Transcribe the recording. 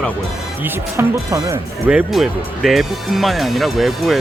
23부터는 외부에도, 내부뿐만이 아니라 외부에도.